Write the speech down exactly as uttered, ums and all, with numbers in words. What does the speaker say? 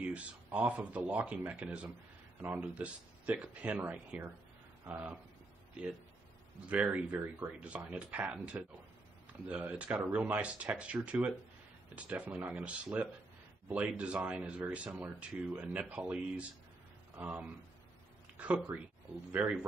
Use off of the locking mechanism and onto this thick pin right here. Uh, it very, very great design. It's patented. The, it's got a real nice texture to it. It's definitely not gonna slip. Blade design is very similar to a Nepalese um, kukri. Very